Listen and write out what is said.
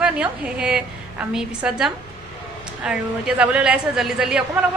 নিয়ম, সেয়েহে আমি পিছত যাম। আৰু এতিয়া যাবলৈ ওলাইছোঁ জল্দি জল্দি অকণমান অকণমান।